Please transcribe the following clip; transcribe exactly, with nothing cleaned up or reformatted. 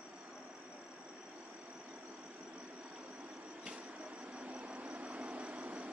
(no speech)